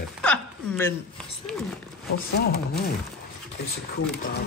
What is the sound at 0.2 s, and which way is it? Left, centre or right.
Hiccup, centre.